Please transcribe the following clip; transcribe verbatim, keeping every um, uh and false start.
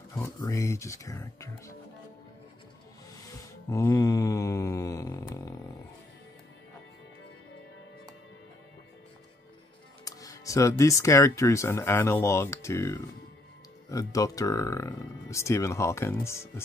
Outrageous characters. Mm. So this character is an analog to uh, Doctor Stephen Hawkins.